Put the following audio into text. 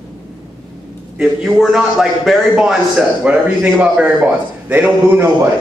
If you were not, like Barry Bonds says, whatever you think about Barry Bonds, they don't boo nobody.